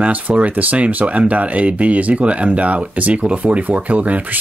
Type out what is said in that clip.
Mass flow rate the same, so M dot AB is equal to M dot is equal to 44 kilograms per